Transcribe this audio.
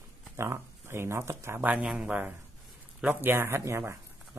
Đó, thì nó tất cả ba ngăn và lót da hết nha các bạn.